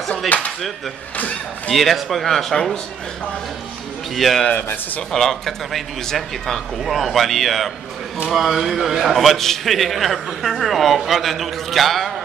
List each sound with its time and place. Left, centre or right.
0.3 s speech: left
1.7 s a man's voice: centre
2.5 s speech: centre
4.1 s a man's voice: centre